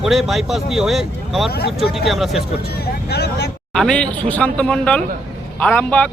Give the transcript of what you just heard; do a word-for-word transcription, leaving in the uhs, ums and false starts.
করে বাইপাস দিয়ে হয়ে কামারপুকুর চটিতে আমরা শেষ করছি। আমি সুশান্ত মণ্ডল, আরামবাগ।